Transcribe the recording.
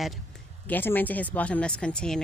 Get him into his bottomless container.